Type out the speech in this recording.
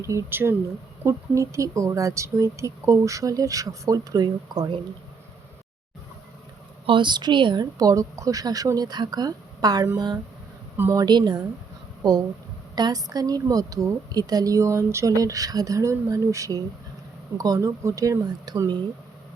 তৈরির জন্য কূটনীতি ও রাজনৈতিক কৌশলের সফল প্রয়োগ করেন। অস্ট্রিয়ার পরোক্ষ শাসনে থাকা পারমা, মডেনা ও টাস্কানির মতো ইতালীয় অঞ্চলের সাধারণ মানুষের গণভোটের মাধ্যমে।